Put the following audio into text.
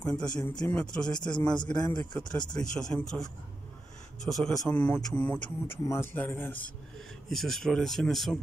50 centímetros. Este es más grande que otras Trichocentrum. Sus hojas son mucho, mucho, mucho más largas y sus floraciones son